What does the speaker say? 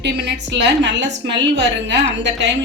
50 மினிட்ஸில் நல்ல ஸ்மெல் வருங்க. அந்த டைம்.